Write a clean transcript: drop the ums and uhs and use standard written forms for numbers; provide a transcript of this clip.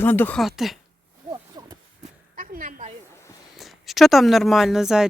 До хати. О, все. Так нормально. Що там нормально, зай?